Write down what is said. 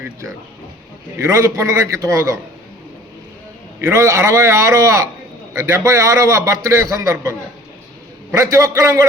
ఇచ్చారు. ఈరోజు పునరంకితం అవుదాం. ఈరోజు 66వ 76వ బర్త్డే సందర్భంగా ప్రతి ఒక్కరం కూడా.